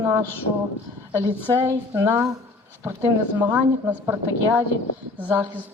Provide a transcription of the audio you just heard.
Нашу ліцей на спортивних змаганнях на спартакіаді захист.